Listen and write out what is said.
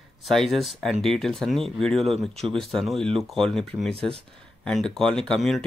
Sizes and details అన్నీ వీడియోలో మీకు చూపిస్తాను. ఇల్లు, colony premises and colony community.